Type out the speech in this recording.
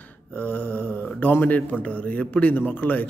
Dominate பண்ணுறாரு, எப்படி இந்த மக்களை.